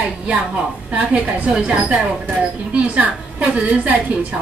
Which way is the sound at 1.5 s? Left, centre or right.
Centre.